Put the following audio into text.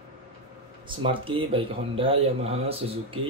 Smart key baik Honda, Yamaha, Suzuki,